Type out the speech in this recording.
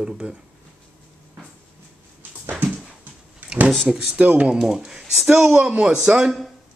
Little bit. And this nigga still want more. Still want more, son.